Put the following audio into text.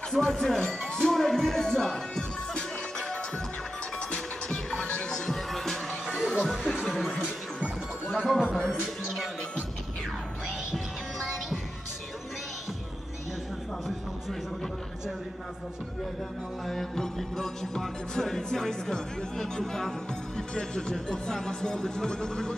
Słuchajcie, Żurek wjeżdża! Kurwa, faktycznie. Na kogo to jest? Jestem stażystą, czuję, że będą chcieli nazwać. Jeden aleje, drugi trąci barkiem. Felicjańska. Jestem kucharzem i pieprzę cię, to sama słodycz, robię to.